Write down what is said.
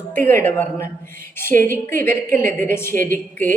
വൃത്തികേട് പറഞ്ഞ് ശരിക്ക് ഇവർക്കെല്ലാം ശരിക്ക്.